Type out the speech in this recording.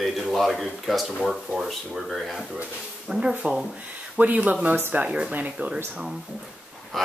They did a lot of good custom work for us, and we're very happy with it. Wonderful. What do you love most about your Atlantic Builders home?